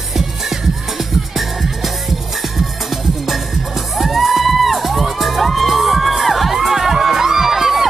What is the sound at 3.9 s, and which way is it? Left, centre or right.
Music, centre.